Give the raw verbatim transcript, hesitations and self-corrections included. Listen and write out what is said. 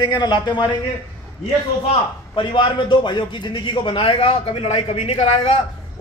ना लाते मारेंगे। ये सोफा परिवार में दो भाइयों की जिंदगी को बनाएगा, कभी लड़ाई कभी नहीं कराएगा।